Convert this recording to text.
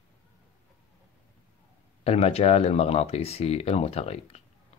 المجال المغناطيسي المتغير.